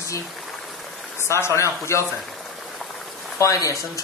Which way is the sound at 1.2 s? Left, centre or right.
Left.